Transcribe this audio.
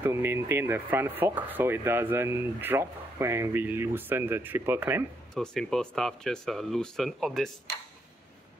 To maintain the front fork so it doesn't drop when we loosen the triple clamp. So simple stuff, just loosen all this.